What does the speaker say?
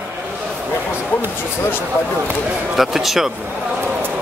Я просто помню, что сказали, что победа. Да ты чё, блин?